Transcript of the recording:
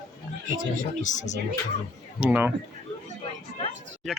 To co, gratis se zamykali. No. Jak